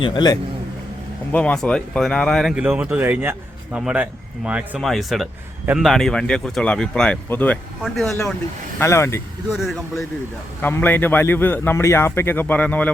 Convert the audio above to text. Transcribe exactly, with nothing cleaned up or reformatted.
അല്ലേ? ഒമ്പത് മാസമായി, പതിനാറായിരം കിലോമീറ്റർ കഴിഞ്ഞ നമ്മുടെ മാക്സിമ ഇസഡ്. എന്താണ് ഈ വണ്ടിയെക്കുറിച്ചുള്ള അഭിപ്രായം പൊതുവെ? വണ്ടി നല്ല വണ്ടി. നല്ല വണ്ടി. ഇതുവരെ ഒരു കംപ്ലൈന്റും ഇല്ല. കംപ്ലൈന്റ് വലിവ് നമ്മുടെ ഈ ആപ്പയ്ക്കൊക്കെ പറയുന്ന പോലെ.